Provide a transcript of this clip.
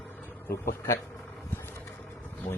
Rupa kad.